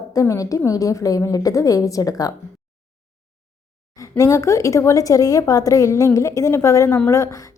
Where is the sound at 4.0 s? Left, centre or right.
Left.